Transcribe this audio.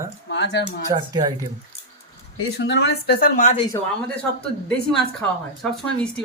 মাছ আর মাছ, চারটে আইটেম। এই সুন্দরবনের স্পেশাল মাছ এইসব। আমাদের সব তো দেশি মাছ খাওয়া হয় সবসময়, মিষ্টি।